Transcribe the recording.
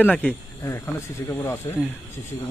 নাকি? হ্যাঁ, এখানে সিসি ক্যামেরা আছে। সিসি।